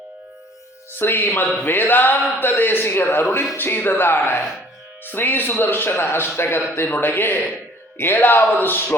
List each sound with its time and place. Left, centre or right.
0.9 s speech: left